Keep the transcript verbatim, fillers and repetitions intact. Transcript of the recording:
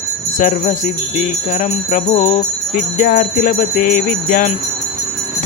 సర్వసిద్ధికరం ప్రభో విద్యార్థి లభతే విద్యాన్.